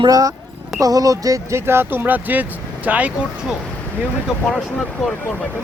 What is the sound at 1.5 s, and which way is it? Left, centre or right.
Speech, right.